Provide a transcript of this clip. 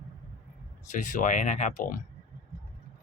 สวยๆนะครับผม